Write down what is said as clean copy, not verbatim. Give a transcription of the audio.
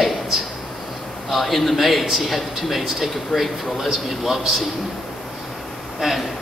In The Maids, he had the two maids take a break for a lesbian love scene. And